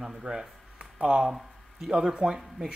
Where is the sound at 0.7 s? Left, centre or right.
Right.